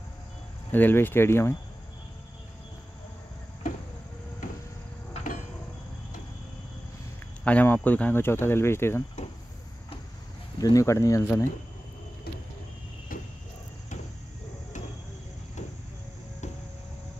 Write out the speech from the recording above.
Railway stadium है। आज हम आपको दिखाएंगे चौथा रेलवे स्टेशन जो न्यू कटनी जंक्शन है।